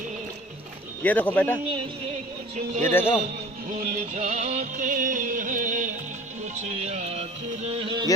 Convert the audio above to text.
ये देखो बेटा, ये देखो। ये।